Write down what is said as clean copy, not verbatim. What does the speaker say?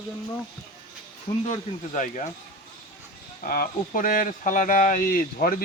জন্য সুন্দর কিন্তু জায়গা। উপরের সালাডা এই ঝড়।